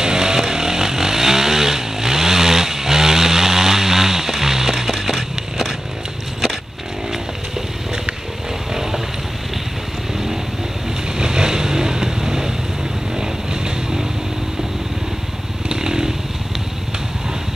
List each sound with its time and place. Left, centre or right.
0.0 s vehicle: right
11.1 s vehicle: right
15.7 s motorcycle: right